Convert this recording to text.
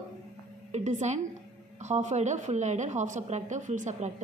Design half adder, full adder, half subtractor, full subtractor.